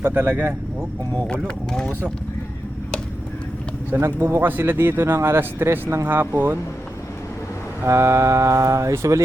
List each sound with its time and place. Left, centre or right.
0.0 s speech: right
1.5 s speech: centre
3.9 s speech: right
7.9 s speech: right